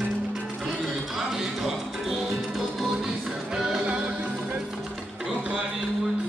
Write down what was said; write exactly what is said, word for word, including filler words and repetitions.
Lórí má mi kàn. Ohun gbogbo ní sẹpẹ́. Ó pariwo jù.